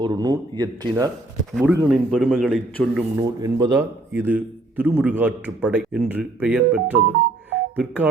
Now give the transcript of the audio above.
ஒரு நூல் இயற்றினார். முருகனின் பெருமைகளை சொல்லும் நூல் என்பதால் இது திருமுருகாற்றுப்படை என்று பெயர் பெற்றது.